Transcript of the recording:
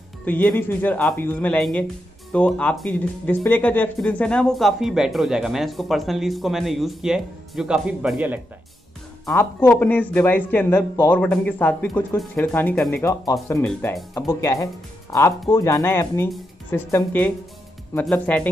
तो ये भी फीचर आप यूज़ में लाएंगे तो आपकी डिस्प्ले का जो एक्सपीरियंस है ना वो काफ़ी बेटर हो जाएगा। मैंने इसको पर्सनली यूज़ किया है, जो काफ़ी बढ़िया लगता है। आपको अपने इस डिवाइस के अंदर पावर बटन के साथ भी कुछ कुछ छेड़खानी करने का ऑप्शन मिलता है। अब वो क्या है, आपको जाना है अपनी सिस्टम के मतलब सेटिंग।